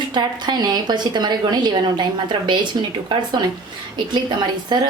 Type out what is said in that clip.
Start થાય ને એ પછી તમારે ગણી લેવાનો ટાઈમ, માત્ર 2 જ મિનિટ ઉકાળશો ને એટલે તમારી સરસ.